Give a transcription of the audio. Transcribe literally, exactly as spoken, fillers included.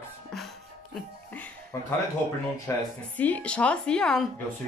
Man kann nicht hoppeln und scheißen. Sie, schau sie an. Ja, sie.